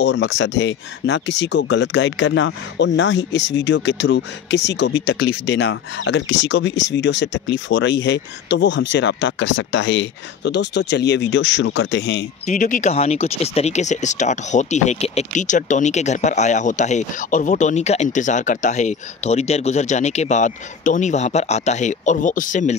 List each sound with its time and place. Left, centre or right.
0.0 s speech: left
12.4 s speech: left